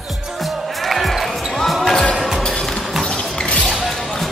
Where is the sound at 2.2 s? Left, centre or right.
Centre.